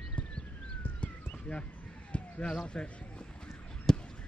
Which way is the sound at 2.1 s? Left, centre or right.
Left.